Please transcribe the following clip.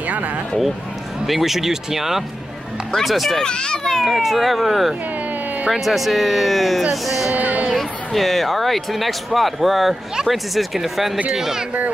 Tiana. Oh, think we should use Tiana? Princess Day. Cards forever. Yay. Princesses. Princesses. Yay. All right, to the next spot where our princesses can defend the kingdom.